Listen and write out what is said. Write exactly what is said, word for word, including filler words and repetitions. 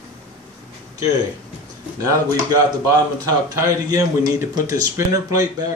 Okay, now that we've got the bottom and top tight again, we need to put this spinner plate back.